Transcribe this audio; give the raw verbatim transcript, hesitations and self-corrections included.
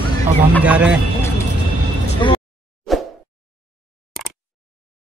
अब हम जा रहे हैं।